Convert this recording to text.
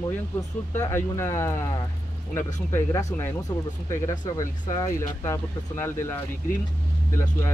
Como bien consulta, hay una presunta desgracia, una denuncia por presunta desgracia realizada y levantada por personal de la BICRIM de la ciudad